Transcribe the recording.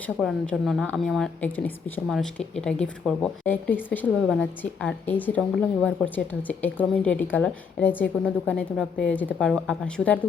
করানোর জন্য না, আমি আমার একজন স্পেশাল মানুষকে এটা গিফট করব, একটু স্পেশালভাবে বানাচ্ছি। আর এই যে রঙগুলো আমি ব্যবহার করছি এটা হচ্ছে এক্রোমিন রেডি কালার। এটা যে কোনো দোকানে তোমরা পেয়ে যেতে পারো, আবার সুতার।